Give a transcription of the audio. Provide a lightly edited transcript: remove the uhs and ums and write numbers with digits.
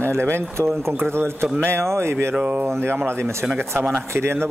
El evento en concreto del torneo y vieron, digamos, las dimensiones que estaban adquiriendo.